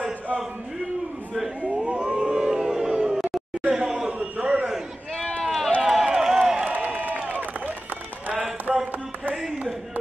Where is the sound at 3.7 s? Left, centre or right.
Centre.